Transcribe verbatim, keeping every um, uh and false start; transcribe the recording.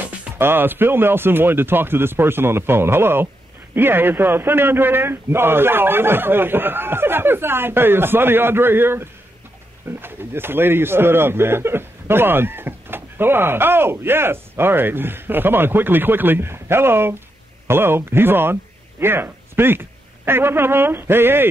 Uh, Phil Nelson wanted to talk to this person on the phone. Hello. Yeah, is uh, Sonny Andre there? No, no. Step aside. Hey, is Sonny Andre here? Just the lady you stood up, man. Come on. Come on. Oh, yes. All right. Come on, quickly, quickly. Hello. Hello. He's on. Yeah. Speak. Hey, what's up, Holmes? Hey, hey.